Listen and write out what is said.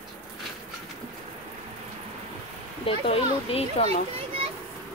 Để tôi lúc đi cho nó.